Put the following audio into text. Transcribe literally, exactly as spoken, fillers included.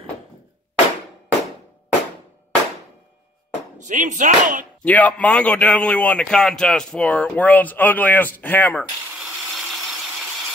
Seems solid. Yep, Mongo definitely won the contest for world's ugliest hammer.